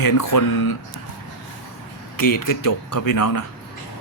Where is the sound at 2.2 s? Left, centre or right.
Left.